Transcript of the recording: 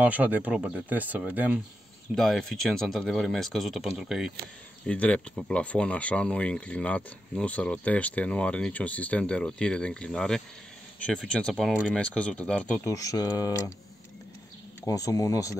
Așa de probă de test să vedem. Da, eficiența într-adevăr e mai scăzută pentru că e drept pe plafon, așa, nu e înclinat, nu se rotește, nu are niciun sistem de rotire, de înclinare și eficiența panoului e mai scăzută, dar totuși consumul nu o să